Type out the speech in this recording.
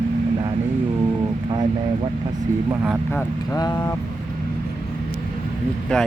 ขณะนี้อยู่ภายในวัดพระศรีมหาธาตุครับ มีไก่